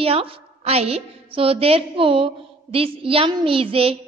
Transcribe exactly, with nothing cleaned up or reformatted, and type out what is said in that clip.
Of I. So therefore this M is a